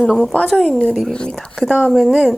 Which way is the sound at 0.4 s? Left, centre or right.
Centre.